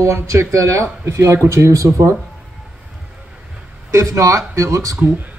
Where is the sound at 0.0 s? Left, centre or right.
Right.